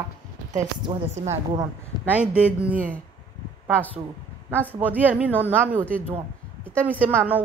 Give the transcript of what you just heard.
Test when they say make I go run. Na him dey near pass o. Now I say, but here me no know how me go take do am. He tell me say man no.